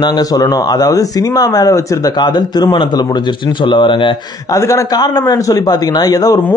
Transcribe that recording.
தாங்க சொல்லணும். அதாவது சினிமா மேல வச்சிருந்த காதல் திருமணத்துல முடிஞ்சிருச்சுன்னு சொல்ல வரேங்க. அதுக்கான காரணம் என்னன்னு சொல்லி பாத்தீங்கன்னா, ஏதோ ஒரு